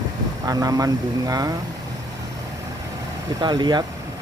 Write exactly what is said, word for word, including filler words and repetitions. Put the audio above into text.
Tanaman bunga. Kita lihat.